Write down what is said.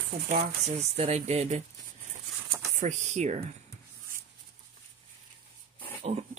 Boxes that I did for here. Oh,